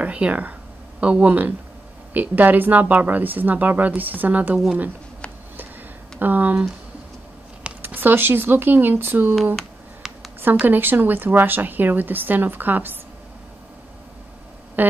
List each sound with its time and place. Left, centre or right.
0.0 s speech: right
6.1 s speech: right
7.8 s a woman's voice: right
10.0 s a sound: centre
10.6 s a woman's voice: right
14.8 s a sound: right